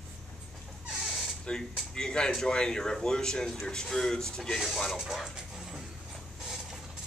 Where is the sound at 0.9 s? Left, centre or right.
Centre.